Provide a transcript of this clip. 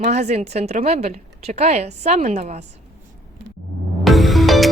Магазин «Центромебель» чекає саме на вас.